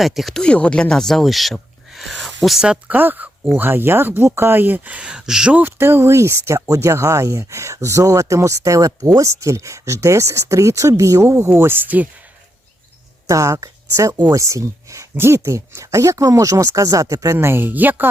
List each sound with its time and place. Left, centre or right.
0.0 s speech: centre
2.6 s speech: right
5.5 s speech: right
13.2 s speech: right
17.3 s speech: right